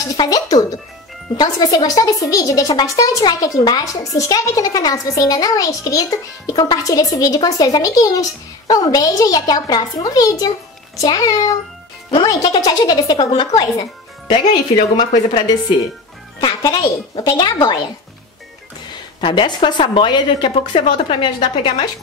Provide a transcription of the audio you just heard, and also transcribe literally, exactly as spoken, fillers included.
De fazer tudo. Então, se você gostou desse vídeo, deixa bastante like aqui embaixo, se inscreve aqui no canal se você ainda não é inscrito e compartilha esse vídeo com seus amiguinhos. Um beijo e até o próximo vídeo. Tchau! Mamãe, quer que eu te ajude a descer com alguma coisa? Pega aí, filha, alguma coisa pra descer. Tá, peraí. Vou pegar a boia. Tá, desce com essa boia e daqui a pouco você volta pra me ajudar a pegar mais